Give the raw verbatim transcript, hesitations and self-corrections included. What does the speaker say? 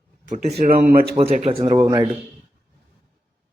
పొట్టి శ్రీరాములు మర్చిపోతే ఎట్లా చంద్రబాబు నాయుడు?